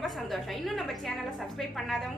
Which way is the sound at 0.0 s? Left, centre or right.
Centre.